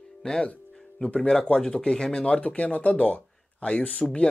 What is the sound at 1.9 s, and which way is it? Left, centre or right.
Speech, left.